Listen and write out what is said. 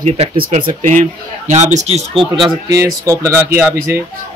ये प्रैक्टिस कर सकते हैं। यहाँ आप इसकी स्कोप लगा सकते हैं, स्कोप लगा के आप इसे।